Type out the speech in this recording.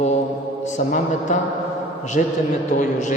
Бо сама мета жити метою, жити.